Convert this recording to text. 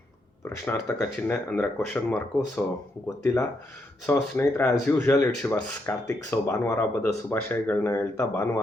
ಪ್ರಶ್ನಾರ್ಥಕ ಚಿಹ್ನೆ, ಅಂದರೆ question mark. So ಗೊತ್ತಿಲ್ಲ. ಸೊ ಸ್ನೇಹಿತರೆ, as usual, it's yours Karthik. So ಭಾನುವಾರ ಹಬ್ಬದ ಶುಭಾಶಯಗಳನ್ನ ಹೇಳ್ತಾ ಭಾನುವಾರ.